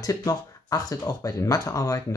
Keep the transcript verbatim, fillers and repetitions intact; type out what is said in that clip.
Tipp noch, achtet auch bei den Mathearbeiten.